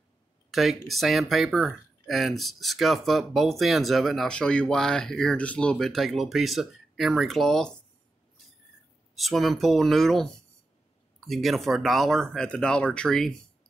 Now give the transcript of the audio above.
Take sandpaper and scuff up both ends of it, and I'll show you why here in just a little bit. Take a little piece of emery cloth, swimming pool noodle. You can get them for $1 at the Dollar Tree.